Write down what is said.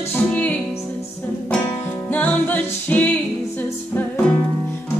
Jesus heard. None but Jesus heard.